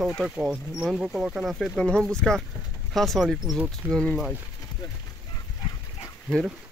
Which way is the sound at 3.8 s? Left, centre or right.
Right.